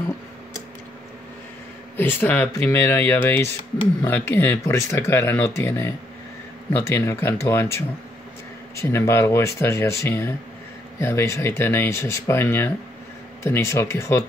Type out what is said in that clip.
Esta primera, ya veis, por esta cara no tiene el canto ancho. Sin embargo, estas ya sí, ¿eh? Ya veis, ahí tenéis España, tenéis al Quijote.